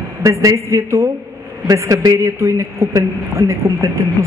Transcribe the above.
Бездействието, безхаберието и некомпетентността.